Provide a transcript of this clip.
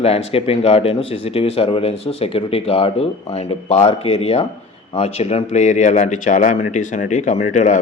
Landscaping garden, CCTV surveillance, security guard and park area, children play area లాంటి చాలా amenities అనేటివి కమ్యూనిటీలో.